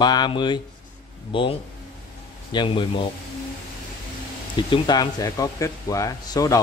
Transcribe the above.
34 nhân 11 thì chúng ta sẽ có kết quả số đầu.